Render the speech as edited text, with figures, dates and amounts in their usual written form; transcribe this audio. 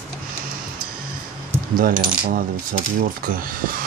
Далее вам понадобится отвертка.